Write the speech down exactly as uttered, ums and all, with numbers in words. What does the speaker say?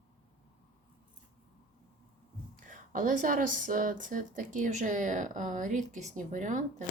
Але зараз це такі вже рідкісні варіанти.